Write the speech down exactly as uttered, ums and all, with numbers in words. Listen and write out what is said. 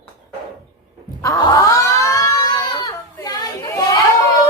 아!